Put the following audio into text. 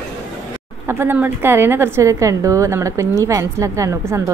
അപ്പോൾ നമ്മൾക്ക് അറിയുന്ന കുറച്ചുപേരെ കണ്ടു, നമ്മുടെ കുഞ്ഞി ഫാൻസിനൊക്കെ കണ്ടു, സന്തോഷം.